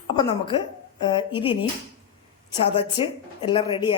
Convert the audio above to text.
അപ്പം നമുക്ക് ഇതിനി ചതച്ച് എല്ലാം റെഡി.